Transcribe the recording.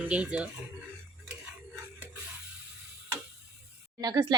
घ्यायचं. त्यांना कसला.